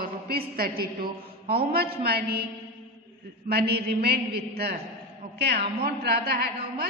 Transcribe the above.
Rupees 32. How much money remained with her? Okay, amount Radha had how much?